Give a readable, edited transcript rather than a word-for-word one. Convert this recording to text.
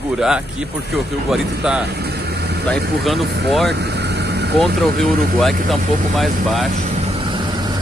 Segurar aqui porque o rio Guarita tá empurrando forte contra o rio Uruguai, que tá um pouco mais baixo.